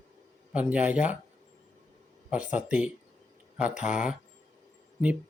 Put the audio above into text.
Paññāya passati, atha